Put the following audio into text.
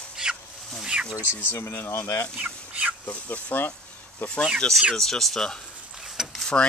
And Rosie's zooming in on that. The front just is just a frame.